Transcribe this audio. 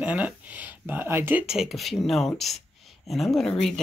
in it, but I did take a few notes, and I'm going to read